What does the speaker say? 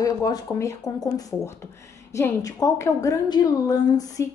Eu gosto de comer com conforto. Gente, qual que é o grande lance?